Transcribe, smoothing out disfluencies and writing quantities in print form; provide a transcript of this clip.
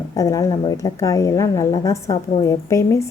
அதனால் நம்ம வீட்டில் காயெல்லாம் நல்லா தான் சாப்பிடுவோம் எப்பயுமே.